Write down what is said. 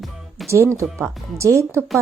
ಜೇನುತುಪ್ಪ. ಜೇನುತುಪ್ಪ.